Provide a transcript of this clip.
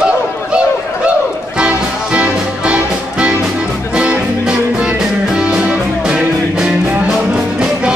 Baby, never let me go.